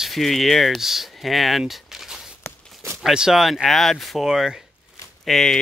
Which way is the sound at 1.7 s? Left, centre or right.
Centre.